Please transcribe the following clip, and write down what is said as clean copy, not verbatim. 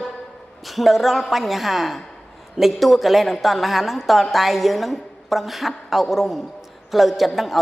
នៅរាល់បញ្ហានៃតួកិលេសនិងតណ្ហាហ្នឹង តតែយើងនឹងប្រឹងហាត់អប់រំផ្លូវចិត្តហ្នឹង។